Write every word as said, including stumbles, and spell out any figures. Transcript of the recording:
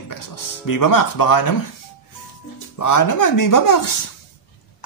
Pesos. Viva Max, baka naman. Baka naman, Viva Max.